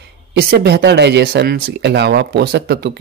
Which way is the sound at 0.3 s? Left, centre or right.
Right.